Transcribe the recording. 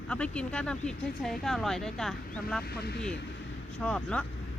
เอาไปกินกับน้ำพริกเฉยๆก็อร่อยด้วยจ้ะสำหรับคนที่ ชอบเนาะ